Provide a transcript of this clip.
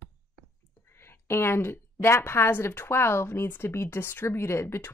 And that positive 12 needs to be distributed